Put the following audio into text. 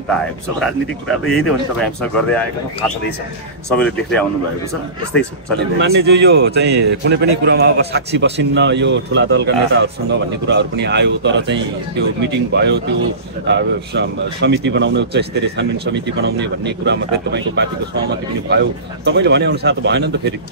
आएको सब राजनीतिक कुरा त यही नै हो नि, तपाईँ हामीसँग गर्दै आएको थाहा छँदैछ, सबैले देख्दै आउनुभएको छ, यस्तै छ चलिरहेको छ। मान्यज्यू, यो चाहिँ कुनै पनि कुरामा अब साक्षी बसिन्न यो ठुला दलका नेताहरूसँग भन्ने कुराहरू पनि आयो, तर चाहिँ त्यो मिटिङ भयो, त्यो समिति बनाउने, उच्च स्तरीय छानबिन समिति बनाउने भन्ने कुरामा फेरि तपाईँको पार्टीको सहमति पनि भयो। तपाईँले भनेअनुसार त भएन नि त फेरि।